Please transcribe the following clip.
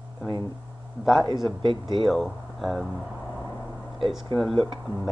I mean, that is a big deal. It's going to look amazing.